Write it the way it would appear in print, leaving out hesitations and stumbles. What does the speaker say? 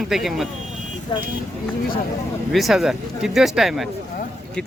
सांगते किंमत? 20,000. किती दिवस टाइम आहे? किती?